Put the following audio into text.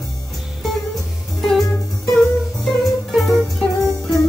(no speech)